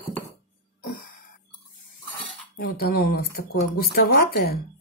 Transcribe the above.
Вот оно у нас такое густоватое.